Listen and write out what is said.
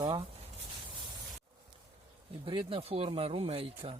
Гібридна форма румейка.